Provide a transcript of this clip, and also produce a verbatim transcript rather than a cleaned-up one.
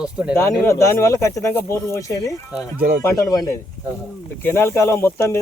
దాని దానివల్ల ఖచ్చితంగా బోరు పోసేది, పంటలు పండేది. కెనాల్ కాలువ మొత్తం మీద.